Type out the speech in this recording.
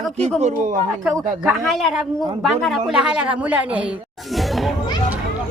কি করবো? হাইলারা বাঙ্গারা কুলা হাইলারা মুলা নেই।